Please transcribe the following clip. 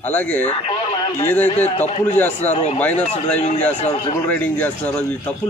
అలాగే ఏదైతే తప్పులు చేస్తున్నారో, మైనర్స్ డ్రైవింగ్ చేస్తున్నారో, ట్రిపుల్ రైడింగ్ చేస్తున్నారో, ఈ తప్పులు.